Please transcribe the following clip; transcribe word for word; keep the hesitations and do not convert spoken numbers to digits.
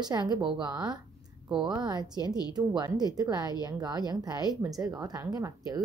Sang cái bộ gõ của简体中文thì tức là dạng gõ giản thể, mình sẽ gõ thẳng cái mặt chữ.